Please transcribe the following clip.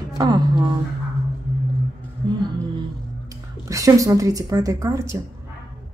Ага. Угу. Причем, смотрите, по этой карте.